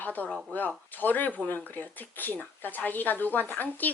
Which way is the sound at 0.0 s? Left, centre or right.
Left.